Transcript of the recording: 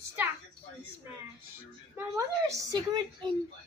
Stocking Smash. My mother is cigarette in.